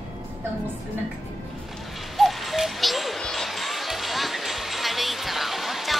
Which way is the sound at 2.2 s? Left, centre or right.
Centre.